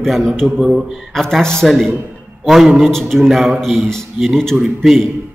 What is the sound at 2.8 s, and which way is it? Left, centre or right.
Speech, centre.